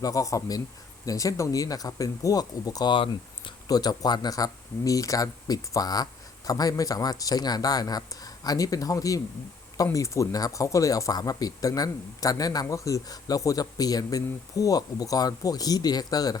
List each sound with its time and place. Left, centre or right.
0.0 s speech: left
2.9 s speech: left
3.7 s speech: left